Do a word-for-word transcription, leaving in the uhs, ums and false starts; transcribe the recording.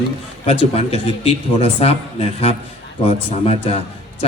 ปัจจุบันก็คือติดโทรศัพท์นะครับ ก็สามารถจะ